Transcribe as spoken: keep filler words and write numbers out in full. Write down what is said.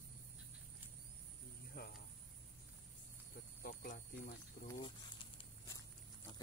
Iya, betok lagi Mas Bro.